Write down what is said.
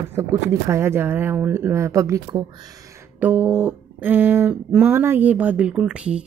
सब कुछ दिखाया जा रहा है पब्लिक को। तो माना ये बात बिल्कुल ठीक।